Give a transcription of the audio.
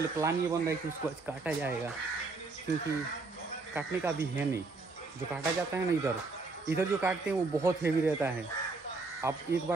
Plan ये बन रहा है कि उसको आज काटा जाएगा, क्योंकि काटने का भी है नहीं। जो काटा जाता है ना इधर जो काटते हैं वो बहुत हेवी रहता है। आप एक बार।